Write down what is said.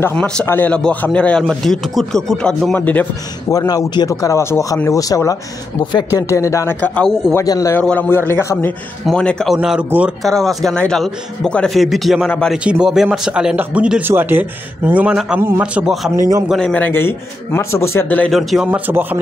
Ndax match aller la boo xam ne Real Madrid coûte que coûte ak lu mën di def war naa wut yetu karawaas woo xam ne wu sew la. Bu fekkente ne daanaka aw wajan la yor wala mu yor li nga xam ne moo nekk aw naaru góor, karawaas ga nay dal, bu ko defee bit ya mën a bari ci boobee match aller. Ndax bu ñu del siwaatee ñu mën a am match boo xam ne ñoom gone merengue yi match bu sedd lay doon ci ñoom, match boo xam ne.